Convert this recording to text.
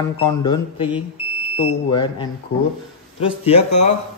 Countdown 3, 2, 1 and go. Terus dia ke.